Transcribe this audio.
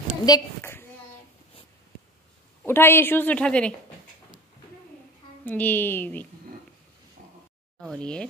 देख, उठा ये शूज उठा तेरे ये। और ये।